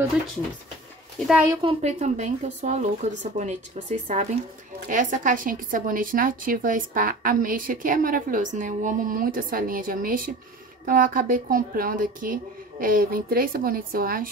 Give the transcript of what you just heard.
Produtinhos. E daí eu comprei também, que eu sou a louca do sabonete, vocês sabem, essa caixinha aqui de sabonete Nativa Spa Ameixa, que é maravilhoso, né? Eu amo muito essa linha de ameixa. Então eu acabei comprando aqui, vem três sabonetes, eu acho.